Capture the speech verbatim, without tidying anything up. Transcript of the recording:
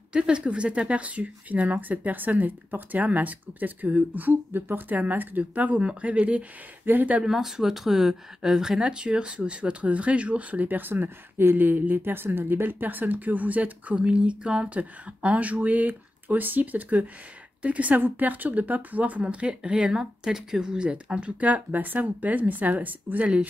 Peut-être parce que vous êtes aperçu finalement que cette personne portait un masque, ou peut-être que vous, de porter un masque, de ne pas vous révéler véritablement sous votre euh, vraie nature, sous, sous votre vrai jour, sur les personnes, les, les, les personnes, les belles personnes que vous êtes, communicantes, enjouées aussi. Peut-être que, peut-être que ça vous perturbe de ne pas pouvoir vous montrer réellement tel que vous êtes. En tout cas, bah, ça vous pèse, mais ça, vous allez le